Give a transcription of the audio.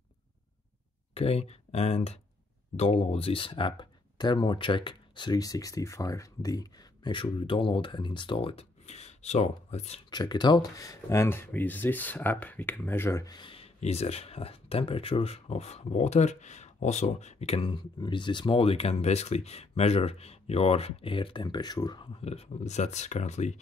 Okay, and download this app, ThermoCheck 365D. Make sure you download and install it. So let's check it out. And with this app, we can measure either temperature of water. Also, we can, with this mode, we can basically measure your air temperature that's currently.